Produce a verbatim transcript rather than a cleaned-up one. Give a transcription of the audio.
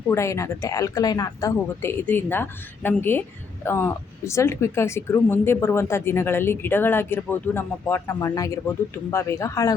ಕೂಡ ಏನಾಗುತ್ತೆ, ಆಲ್ಕಲೈನ್ ಆಗ್ತಾ ಹೋಗುತ್ತೆ. ಇದರಿಂದ ನಮಗೆ ರಿಸಲ್ಟ್ ಕ್ವಿಕ್ಕಾಗಿ ಸಿಕ್ಕರು ಮುಂದೆ ಬರುವಂಥ ದಿನಗಳಲ್ಲಿ ಗಿಡಗಳಾಗಿರ್ಬೋದು, ನಮ್ಮ ಪಾಟ್ನ ಮಣ್ಣಾಗಿರ್ಬೋದು, ತುಂಬ ಬೇಗ ಹಾಳಾಗ.